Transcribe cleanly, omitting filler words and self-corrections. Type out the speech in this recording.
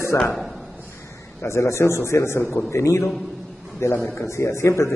La relación social es el contenido de la mercancía. Siempre.